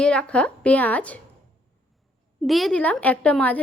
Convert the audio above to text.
রাখা পেঁয়াজ দিয়ে দিলাম একটা মাঝারি।